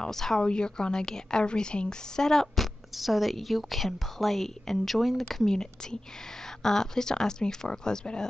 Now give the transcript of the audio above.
How you're gonna get everything set up so that you can play and join the community. Please don't ask me for a closed beta.